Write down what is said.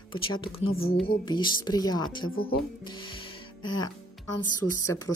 Початок нового, більш сприятливого. Ансус – це про